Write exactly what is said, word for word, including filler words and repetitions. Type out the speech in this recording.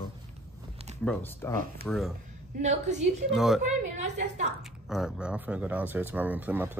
Bro, stop, for real. No, because you keep on No. recording me and I said stop. All right, bro. I'm finna go downstairs to my room and play my play.